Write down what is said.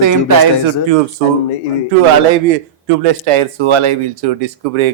Same tyres, tubes, alloy, tubeless tyres, alloy wheels, disc brake.